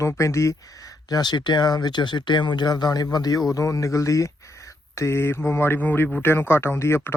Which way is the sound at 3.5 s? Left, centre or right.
Left.